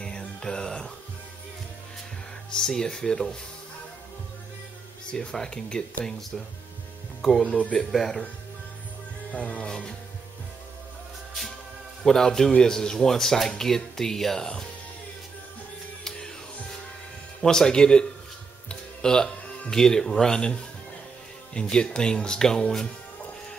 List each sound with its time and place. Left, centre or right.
0.0 s music: centre
2.5 s a man's voice: centre
5.1 s a man's voice: centre
7.4 s speech: left
7.9 s speech: centre
9.3 s speech: left
12.0 s a man's voice: centre
17.4 s a man's voice: centre
18.7 s music: centre
19.7 s a man's voice: centre
21.5 s a man's voice: centre